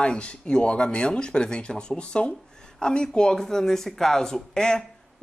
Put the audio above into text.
e OH- presente na solução. A minha incógnita nesse caso é